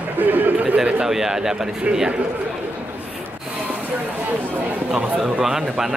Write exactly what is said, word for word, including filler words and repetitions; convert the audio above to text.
Kita cari tahu ya ada apa di sini ya. Kalau masuk ruangan udah panas.